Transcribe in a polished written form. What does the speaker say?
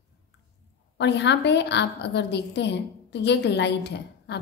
और यहाँ पे आप अगर देखते हैं तो ये एक लाइट है। आप